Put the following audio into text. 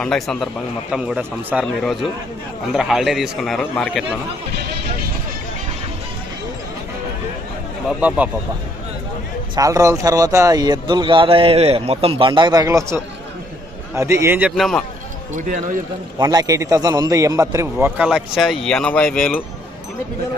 పండగ సందర్భంగా మొత్తం కూడా సంసారం ఈరోజు అందరూ హాలిడే తీసుకున్నారు మార్కెట్లోను. బాబా బాబా, చాలా రోజుల తర్వాత ఎద్దులు కాదా, మొత్తం బండాకు తగలొచ్చు. అది ఏం చెప్పినామా? 1,80,000 చెప్తాను. 1,80,000 180, 1,80,000.